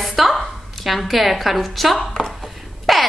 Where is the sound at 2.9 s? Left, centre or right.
Centre.